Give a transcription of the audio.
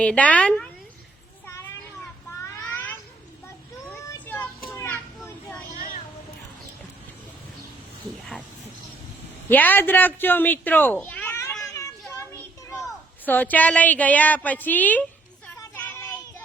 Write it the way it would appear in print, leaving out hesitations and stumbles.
મેદાન. શાળાનો બાગ બધું ચોખ્ખું રાખવું જોઈએ. યાદ રાખજો મિત્રો. યાદ રાખજો મિત્રો. શૌચાલય ગયા પછી. શૌચાલય.